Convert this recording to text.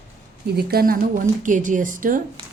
ಇದಕ್ಕೆ ನಾನು 1 ಕೆಜಿಯಷ್ಟು.